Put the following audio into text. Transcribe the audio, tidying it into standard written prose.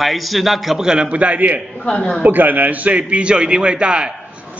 排斥，那可不可能不带电？不可能。不可能，所以 B 就一定会带。